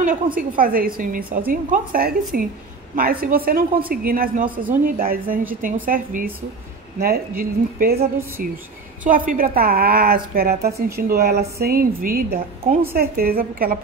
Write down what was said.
Eu consigo fazer isso em mim sozinho? Consegue sim. Mas se você não conseguir, nas nossas unidades, a gente tem um serviço, né, de limpeza dos fios. Sua fibra tá áspera, tá sentindo ela sem vida, com certeza, porque ela